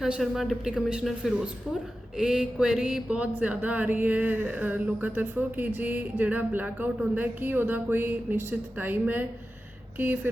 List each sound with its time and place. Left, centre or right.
0.2 s speech: centre; by 9.2 s right